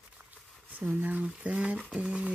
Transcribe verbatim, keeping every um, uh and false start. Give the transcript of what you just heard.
So now that is.